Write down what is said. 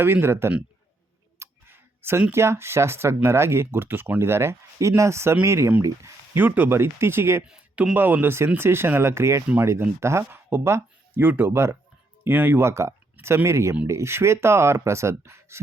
ರವೀಂದ್ರತನ್ ಸಂಖ್ಯಾಶಾಸ್ತ್ರಜ್ಞರಾಗಿ ಗುರುತಿಸ್ಕೊಂಡಿದ್ದಾರೆ. ಇನ್ನು Sameer MD, YouTuber, ಇತ್ತೀಚೆಗೆ ತುಂಬ ಒಂದು ಸೆನ್ಸೇಷನ್ ಎಲ್ಲ ಕ್ರಿಯೇಟ್ ಮಾಡಿದಂತಹ ಒಬ್ಬ ಯೂಟ್ಯೂಬರ್ ಯುವಕ Sameer MD. Shweta R Prasad.